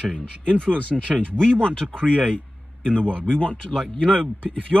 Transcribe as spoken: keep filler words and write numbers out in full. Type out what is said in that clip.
Change, influence and change. We want to create in the world. We want to, like, you know, if you're